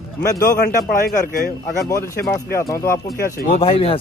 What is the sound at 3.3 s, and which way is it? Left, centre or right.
Speech, left.